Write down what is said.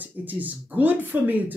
It is good for me to